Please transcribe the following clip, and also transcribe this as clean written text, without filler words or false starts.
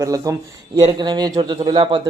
அவர்களுக்கும் ஏற்கனவே சொத்த தொழிலாக 10.